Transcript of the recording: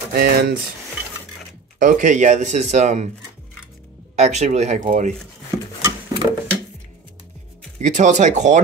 And okay, yeah, this is actually really high quality. You can tell it's high quality.